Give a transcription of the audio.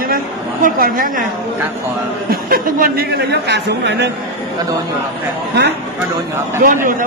ช่ไหมงวดก่อนแพ้ไง การคอ งวดนี้ก็เลยยกกาสูงหน่อยนึง ก็โดนอยู่ครับ ฮะ ก็โดนอยู่ครับ โดนอยู่แต่